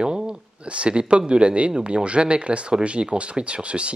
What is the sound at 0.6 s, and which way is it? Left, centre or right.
Speech, right.